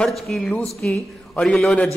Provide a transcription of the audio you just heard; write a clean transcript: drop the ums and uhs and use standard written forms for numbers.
खर्च की, लूज की और ये लो एनर्जी।